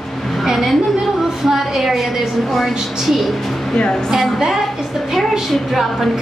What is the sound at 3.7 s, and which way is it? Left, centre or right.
Speech, left.